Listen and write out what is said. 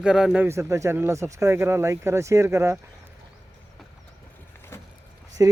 करा न विसरता चॅनलला सबस्क्राईब करा, लाईक करा, शेअर करा. श्री.